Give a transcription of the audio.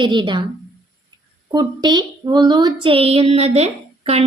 പേരിടാം. കുട്ടി വുളൂ ചെയ്യുന്നത്.